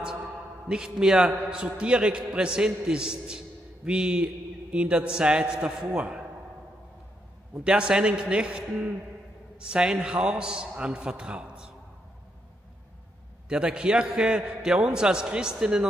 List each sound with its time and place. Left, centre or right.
0.7 s a man's voice: centre
7.6 s a man's voice: centre
13.5 s a man's voice: centre